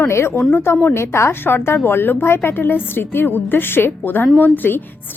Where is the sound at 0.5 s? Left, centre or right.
Left.